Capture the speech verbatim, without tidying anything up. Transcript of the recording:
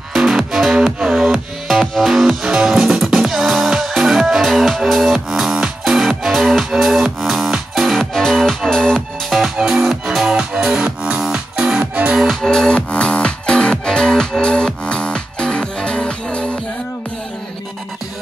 Tell me I need you.